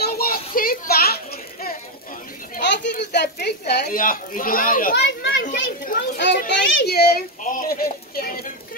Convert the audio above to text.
Don't want two back. I think they're big then. Yeah, Oh, why is mine getting closer to Oh, thank me? you. Cheers.